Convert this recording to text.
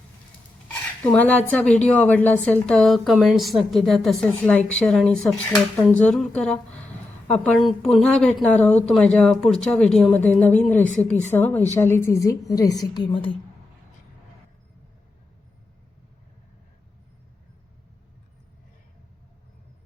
तुम्हाला आजचा व्हिडिओ आवडला असेल तर कमेंट्स नक्की द्या, तसेच लाईक, शेअर आणि सबस्क्राईब पण जरूर करा. आपण पुन्हा भेटणार आहोत माझ्या पुढच्या व्हिडिओमध्ये नवीन रेसिपीसह, वैशालीज इझी रेसिपीमध्ये.